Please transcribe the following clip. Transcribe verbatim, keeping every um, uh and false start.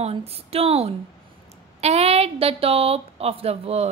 On stone at the top of the world.